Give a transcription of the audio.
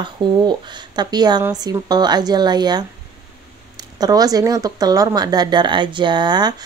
Tahu, tapi yang simple aja lah ya. Terus ini untuk telur mak dadar aja.